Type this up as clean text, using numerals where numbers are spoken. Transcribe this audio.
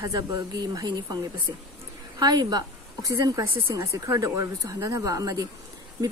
ꯊꯥꯖꯕꯒꯤ ꯃꯍꯩꯅꯤ ꯐꯪꯂꯤꯕꯁꯦ꯫ ꯍꯥꯏꯔꯤꯕ ꯑꯣꯛꯁꯤꯖꯦꯟ ꯀ꯭ꯔꯥꯏꯁꯤꯁꯁꯤꯡ ꯑꯁꯤ ꯈꯔꯗ ꯑꯣꯏꯔꯕꯁꯨ ꯍꯟꯊꯅꯕ ꯑꯃꯗꯤ।